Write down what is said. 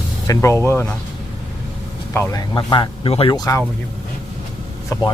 เป็น blower เนาะ เป่าแรงมากๆนึกว่าพายุเข้าเมื่อกี้ spoil.